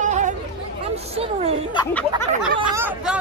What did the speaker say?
I'm shivering.